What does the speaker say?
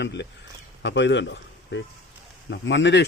കണ്ടില്ലേ? അപ്പോൾ ഇത് കണ്ടോ, മണ്ണിര.